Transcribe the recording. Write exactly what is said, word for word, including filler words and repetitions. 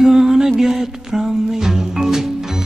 Gonna get from me?